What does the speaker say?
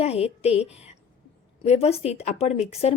आहे ते व्यवस्थित आपण मिक्सर.